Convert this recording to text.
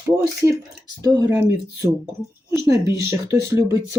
Спосіб: 100 грамів цукру, можна більше, хтось любить.